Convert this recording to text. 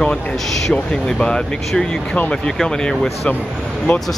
Is shockingly bad. Make sure you come if you're coming here with some lots of